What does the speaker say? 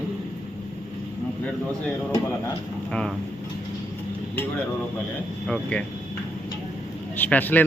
Plate dosa 20 రూపాయలన్నా. Idli కూడా 20 రూపాయలే. Okay. Special.